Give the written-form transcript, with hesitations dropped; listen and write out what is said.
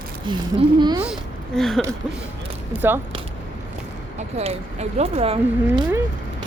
Co? Okej, ej, dobra.